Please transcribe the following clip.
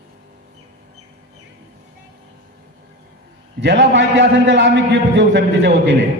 ज्याला माहिती असेल त्याला आम्ही गिफ्ट देऊ समितीच्या वतीने.